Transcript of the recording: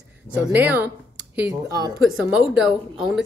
So now he put some more dough on the